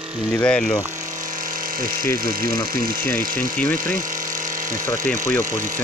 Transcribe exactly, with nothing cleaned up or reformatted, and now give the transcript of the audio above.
Il livello è sceso di una quindicina di centimetri. Nel frattempo io ho posizionato